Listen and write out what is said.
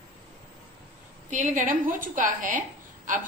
तेल गरम हो चुका है। अब